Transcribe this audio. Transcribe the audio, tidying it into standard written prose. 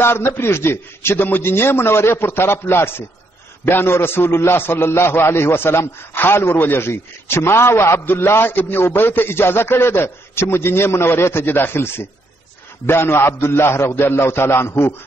لار نه پرېږدي چې د مدینې منورې پر طرف لاړ سي. بیا نو رسول الله صلی الله علیه وسلم حال ورولېږي چې ما و عبدالله ابن ابی ته اجازه کړې ده چې مدینې منورې ته دې داخل سي. بیا نو عبدالله رضی الله تعالی عنه.